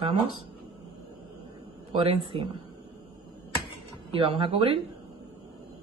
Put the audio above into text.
Vamos por encima. Y vamos a cubrir.